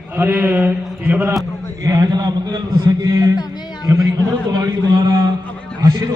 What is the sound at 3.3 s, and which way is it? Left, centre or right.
Speech, left.